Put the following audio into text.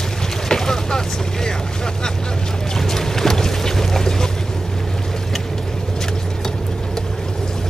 すげえや。